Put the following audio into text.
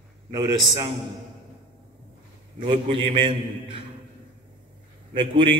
Na oração, no acolhimento, na cura.